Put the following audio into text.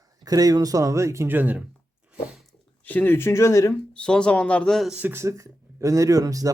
Kraven'ın Son Avı ikinci önerim. Şimdi üçüncü önerim, son zamanlarda sık sık öneriyorum size.